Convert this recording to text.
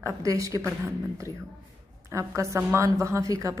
आप देश के प्रधानमंत्री हो, आपका सम्मान वहाँ फीका।